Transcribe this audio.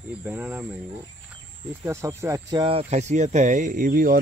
ये banana mango, इसका सबसे अच्छा खासियत है ये भी। और।